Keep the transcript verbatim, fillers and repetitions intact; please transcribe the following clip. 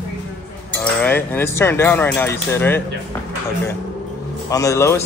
All right, and it's turned down right now, you said, right? Yeah. Okay. On the lowest.